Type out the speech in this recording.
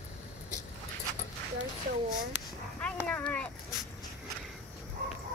You're so warm. I'm not.